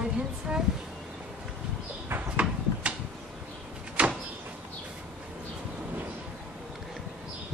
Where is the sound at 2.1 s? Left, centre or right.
Right.